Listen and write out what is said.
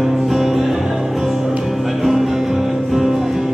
(no speech)